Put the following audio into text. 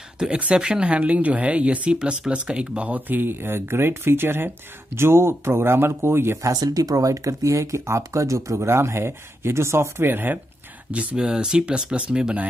तो exception handling जो है ये C++ का एक बहुत ही ग्रेट फीचर है जो प्रोग्रामर को ये फैसिलिटी प्रोवाइड करती है कि आपका जो प्रोग्राम है, ये जो सॉफ्टवेयर है जिस C++ में बनाया।